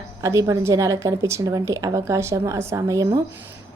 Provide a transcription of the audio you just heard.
అది మన జనాలకు కనిపించినటువంటి అవకాశము, ఆ సమయము.